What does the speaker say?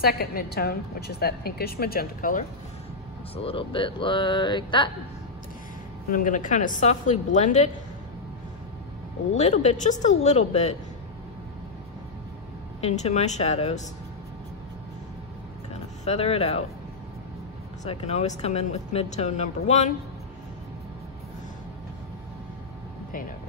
Second midtone, which is that pinkish magenta color. It's a little bit like that. And I'm gonna kind of softly blend it a little bit, just a little bit, into my shadows. Kind of feather it out, because I can always come in with midtone number one, paint over.